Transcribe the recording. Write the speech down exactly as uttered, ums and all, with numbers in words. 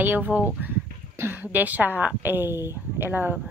Aí eu vou deixar é, ela.